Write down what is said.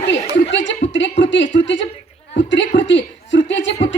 श्रुतीची पुत्री कृती, श्रुतीची पुत्री कृती, श्रुतीची पुत्री.